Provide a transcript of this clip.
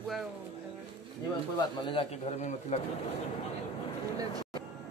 ये बात कोई बात ना, ले जाके घर में मतलब।